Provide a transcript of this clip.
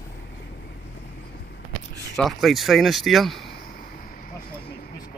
Strathclyde's finest here.